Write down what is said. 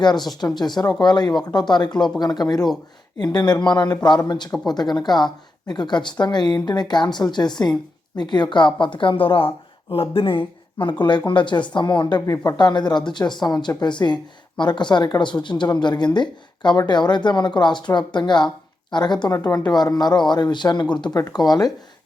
గారు స్పష్టం చేశారు. ఒకవేళ ఈ 1వ తారీఖు లోపు కనుక మీరు ఇంటి నిర్మాణాన్ని ప్రారంభించకపోతే కనుక మీకు ఖచ్చితంగా ఈ ఇంటిని క్యాన్సిల్ చేసి మీకు ఈ యొక్క పథకం ద్వారా లబ్ధిని మనకు లేకుండా చేస్తాము, అంటే మీ పట్టా అనేది రద్దు చేస్తామని చెప్పేసి మరొకసారి ఇక్కడ సూచించడం జరిగింది. కాబట్టి ఎవరైతే మనకు రాష్ట్ర వ్యాప్తంగా అర్హత ఉన్నటువంటి వారు ఉన్నారో వారి విషయాన్ని గుర్తుపెట్టుకోవాలి.